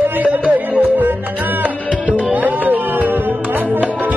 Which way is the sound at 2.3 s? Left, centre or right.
Right.